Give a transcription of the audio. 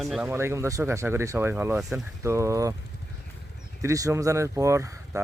আসসালামু আলাইকুম দর্শক, আশা করি সবাই ভালো আছেন। তো 30 রমজানের পর।